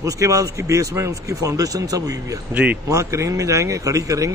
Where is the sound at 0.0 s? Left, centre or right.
Right.